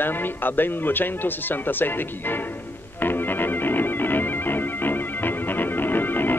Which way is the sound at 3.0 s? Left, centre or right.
Left.